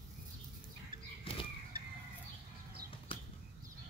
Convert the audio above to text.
(no speech)